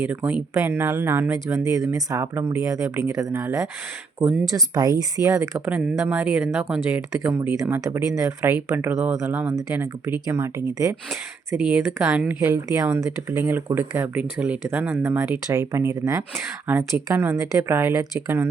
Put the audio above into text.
இருக்கும். இப்போ என்னால் நான்வெஜ் வந்து எதுவுமே சாப்பிட முடியாது அப்படிங்கிறதுனால கொஞ்சம் ஸ்பைஸியாக அதுக்கப்புறம் இந்த மாதிரி இருந்தால் கொஞ்சம் எடுத்துக்க முடியுது. மற்றபடி இந்த ஃப்ரை பண்ணுறதோ அதெல்லாம் வந்துட்டு எனக்கு பிடிக்க மாட்டேங்குது. சரி, எதுக்கு அன்ஹெல்த்தியாக வந்துட்டு பிள்ளைங்களுக்கு கொடுக்க அப்படின்னு சொல்லிட்டு தான் நான் இந்த மாதிரி ட்ரை பண்ணியிருந்தேன். ஆனால் சிக்கன் வந்துட்டு ப்ராய்லர் சிக்கன் வந்து.